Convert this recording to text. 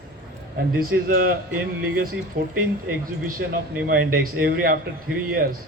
And this is a in legacy 14th exhibition of Nima Intex. Every after 3 years.